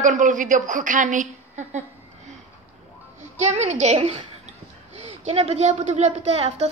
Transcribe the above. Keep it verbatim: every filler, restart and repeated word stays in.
Dragon Ball βίντεο που έχω κάνει. Και mini game. Και ναι, παιδιά, από ό,τι βλέπετε, αυτό.